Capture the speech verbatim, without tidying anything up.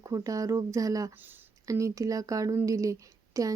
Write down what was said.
खोटा आरोप झाला आणि तिला काढून दिले.